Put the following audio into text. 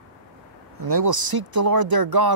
And they will seek the Lord their God.